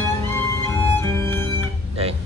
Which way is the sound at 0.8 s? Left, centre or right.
Centre.